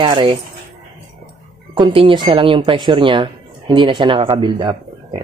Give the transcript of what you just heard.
Continuous na lang yung pressure niya, hindi na siya nakaka-build up.